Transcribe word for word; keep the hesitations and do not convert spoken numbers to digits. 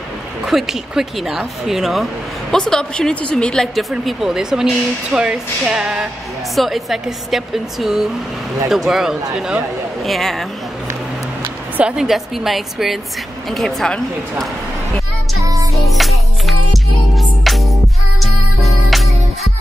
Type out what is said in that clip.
quickly, quick enough, you know. Also the opportunity to meet like different people. There's so many tourists here, yeah. So it's like a step into like the world, you know? life, Yeah, yeah, yeah. Yeah. So I think that's been my experience in Cape Town. Cape Town. Yeah.